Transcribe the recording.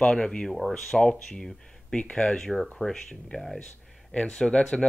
Fun of you or assault you because you're a Christian, guys. And so that's another.